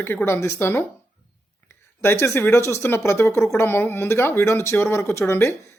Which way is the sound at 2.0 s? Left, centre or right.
Left.